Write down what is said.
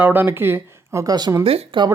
రావడానికి అవకాశం ఉంది. కాబట్టి.